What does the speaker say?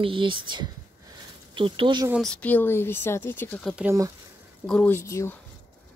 Есть. Тут тоже вон спелые висят. Видите, какая прямо гроздью.